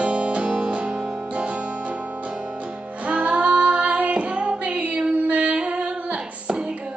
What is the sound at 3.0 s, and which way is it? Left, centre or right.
Music, right.